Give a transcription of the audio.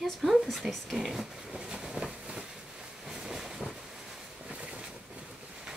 Fantastiski.